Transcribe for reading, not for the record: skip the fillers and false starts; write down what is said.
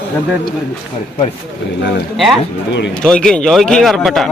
ചോദിക്കും ചോദിക്കും കറുപ്പട്ട.